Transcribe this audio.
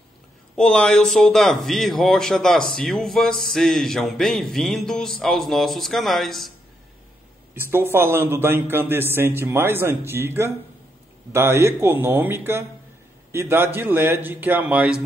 Olá, eu sou Davi Rocha da Silva, sejam bem-vindos aos nossos canais. Estou falando da incandescente mais antiga, da econômica e da de LED, que é a mais